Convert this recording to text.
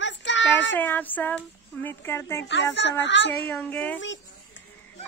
कैसे हैं आप सब? उम्मीद करते हैं कि आप सब अच्छे ही होंगे।